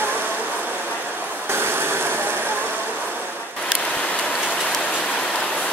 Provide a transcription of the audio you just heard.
(no speech)